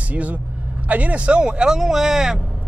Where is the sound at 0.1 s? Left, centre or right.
Right.